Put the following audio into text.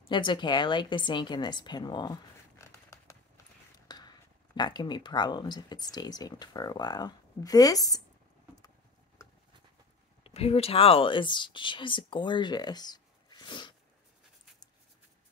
That's okay. I like this ink and this pinwheel. Not gonna be problems if it stays inked for a while. This paper towel is just gorgeous.